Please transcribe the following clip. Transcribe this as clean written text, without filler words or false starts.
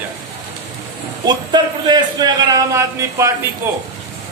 उत्तर प्रदेश में अगर आम आदमी पार्टी को